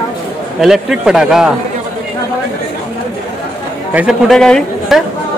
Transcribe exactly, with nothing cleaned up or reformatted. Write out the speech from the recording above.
Electric पटाखा कैसे फूटेगा ये?